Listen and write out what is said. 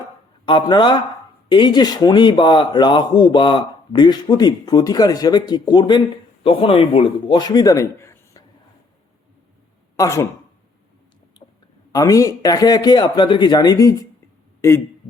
আপনারা এই যে শনি বা রাহু বা বৃহস্পতির প্রতিকার হিসাবে কি করবেন তখন আমি বলে দেবো, অসুবিধা নেই। আসুন আমি একে একে আপনাদেরকে জানিয়ে দিই এই।